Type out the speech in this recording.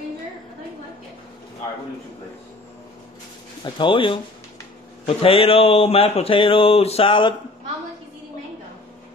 Ginger? I thought you liked it. All right, we'll do two plates. I told you. Potato, mashed potato, salad. Mom, look, he's eating mango.